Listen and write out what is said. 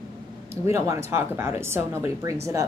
We don't want to talk about it, so nobody brings it up.